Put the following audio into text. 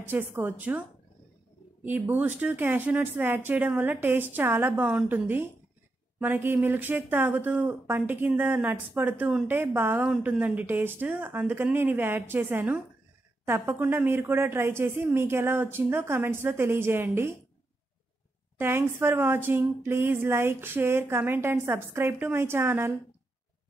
చేసుకోవచ్చు. ఈ Boost, cashew nuts add చేయడం వల్ల టేస్ట్ చాలా బాగుంటుంది. మనకి మిల్క్ షేక్ తాగుతూ పంటి కింద నట్స్ పడుతూ ఉంటే బాగా ఉంటుందండి టేస్ట్. అందుకని నేను ఇవి యాడ్ చేశాను. తప్పకుండా మీరు కూడా ట్రై చేసి మీకు ఎలా వచ్చిందో కమెంట్స్లో తెలియజేయండి. Thanks for watching. Please like, share, comment and subscribe to my channel.